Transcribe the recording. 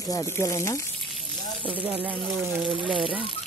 அடிக்கலைன்னா இப்படி தான் எல்லாம் வந்து வெளியில் வரும்.